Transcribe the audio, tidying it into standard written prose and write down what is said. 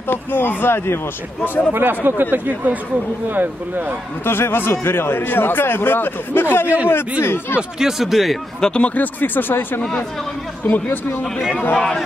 Толкнул сзади его. Бля, сколько таких толчков бывает, бля. Ну тоже и văzut, Viorel aici. Nu cai, nu cai emoții. Bine, puteți să dai. Dar tu mă crezi că fix așa aici nu dă? Tu mă crezi că el nu dă?